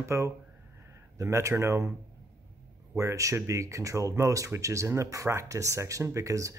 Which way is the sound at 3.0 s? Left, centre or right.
Right.